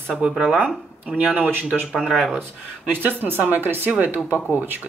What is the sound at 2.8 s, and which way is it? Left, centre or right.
Speech, right.